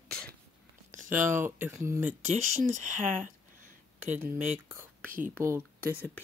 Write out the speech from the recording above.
So, if Magician's Hat could make people disappear.